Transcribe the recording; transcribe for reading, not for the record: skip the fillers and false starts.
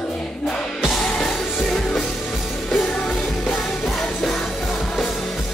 No parachute, you don't even gotta catch my fall.